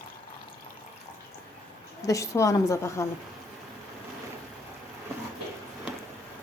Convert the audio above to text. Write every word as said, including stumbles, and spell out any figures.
Bir de şu soğanımıza bakalım.